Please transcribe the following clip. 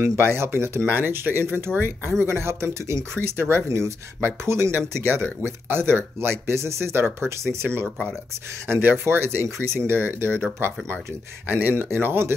by helping them to manage their inventory, and we're going to help them to increase their revenues by pooling them together with other like businesses that are purchasing similar products. And therefore, it's increasing their profit margin. And in all, this